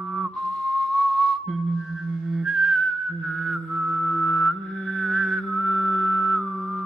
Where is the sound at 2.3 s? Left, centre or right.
Centre.